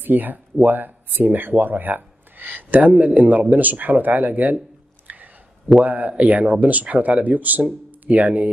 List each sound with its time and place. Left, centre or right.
0.0 s speech: right
5.0 s a sound: right
5.9 s speech: right